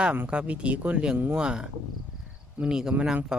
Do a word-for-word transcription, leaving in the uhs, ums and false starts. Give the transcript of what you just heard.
าร์มครับวิถีคนเลี้ยงงัว มื้อนี้ก็มานั่งเฝ้า